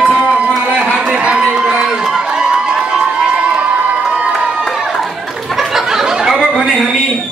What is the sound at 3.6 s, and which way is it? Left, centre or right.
Crowd, right.